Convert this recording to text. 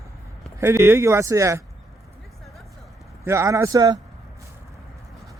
해리 여기 왔어요. 야, 안 왔어?